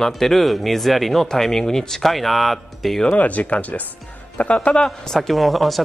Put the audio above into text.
ってる水やりのタイミングに近いなっていうのが実感値です。だからただ先ほどお話し